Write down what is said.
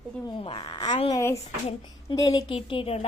ഒരു മാങ്ങ ഗൈസ് എന്റെ കയ്യിൽ കിട്ടിയിട്ടുണ്ട്.